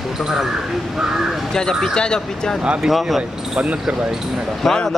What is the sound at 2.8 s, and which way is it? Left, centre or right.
Speech, centre.